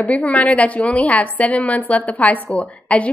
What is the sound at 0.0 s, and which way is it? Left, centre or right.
A woman's voice, left.